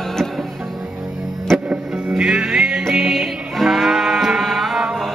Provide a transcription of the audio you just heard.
Do you need power?